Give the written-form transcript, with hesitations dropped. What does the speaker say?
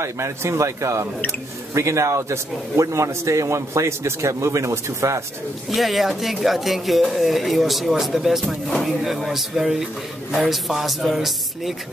Fight, man. It seemed like Rigondeaux just wouldn't want to stay in one place and just kept moving and was too fast. Yeah. I think he was the best man in the ring. It was very, very fast, very slick.